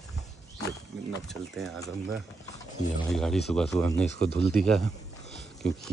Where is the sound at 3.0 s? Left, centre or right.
Centre.